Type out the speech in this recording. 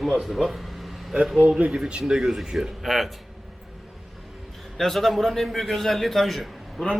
Olmazdı bak. Et olduğu gibi içinde gözüküyor. Evet. Ya zaten buranın en büyük özelliği Tanju. Buranın